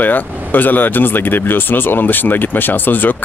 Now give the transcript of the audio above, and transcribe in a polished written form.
Buraya özel aracınızla gidebiliyorsunuz. Onun dışında gitme şansınız yok.